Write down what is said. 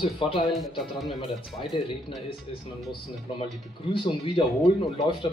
Vorteil daran, wenn man der zweite Redner ist, ist, man muss nicht nochmal die Begrüßung wiederholen und läuft.